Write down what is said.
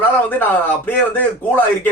நேரம் வந்து நான் அப்படியே வந்து கூலா இருக்கேன்.